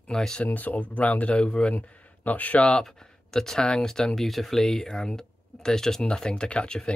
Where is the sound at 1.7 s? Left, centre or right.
Left.